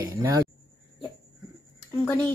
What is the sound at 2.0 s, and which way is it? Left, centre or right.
Speech, centre.